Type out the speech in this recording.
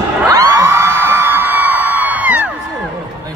그런 뜻이에요. 아니,